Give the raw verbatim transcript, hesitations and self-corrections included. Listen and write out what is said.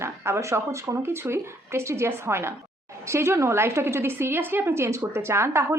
না, আবার সহজ কোনো কিছুই প্রেস্টিজিয়াস হয় না। সেই জন্য লাইফটাকে যদি সিরিয়াসলি আপনি চেঞ্জ করতে চান, তাহলে।